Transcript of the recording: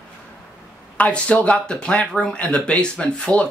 I've still got the plant room and the basement full of